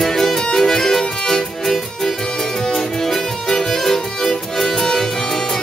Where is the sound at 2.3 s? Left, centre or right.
Centre.